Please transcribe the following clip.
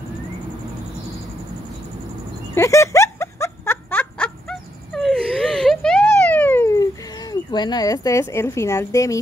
Bueno, este es el final de mi